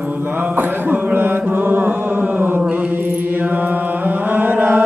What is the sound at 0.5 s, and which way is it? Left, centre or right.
Mantra, right.